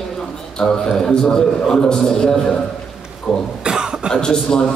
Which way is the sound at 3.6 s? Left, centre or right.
Centre.